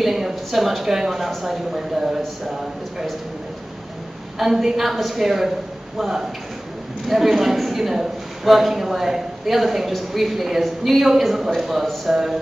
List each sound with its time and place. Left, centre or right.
0.0 s a woman's voice: centre
4.4 s a woman's voice: centre